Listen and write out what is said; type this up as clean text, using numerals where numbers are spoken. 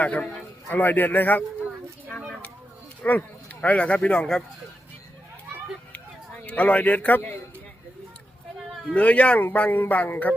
ครับ อร่อยเด็ดเลยครับ ไปแหละครับพี่น้องครับ อร่อยเด็ดครับ เนื้อย่างบังบังครับ